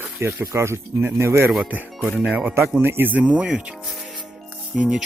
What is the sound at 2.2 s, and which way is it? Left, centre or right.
Speech, right.